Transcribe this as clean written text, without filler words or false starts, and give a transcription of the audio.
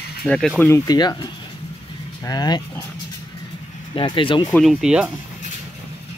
Đây là cây khô nhung tía. Đấy. Đây là cây giống khô nhung tía.